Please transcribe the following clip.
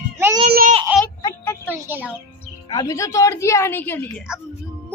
मेरे लिए एक पत्ता तोड़ के लाओ। अभी तो तोड़ दिया आने के लिए। अब।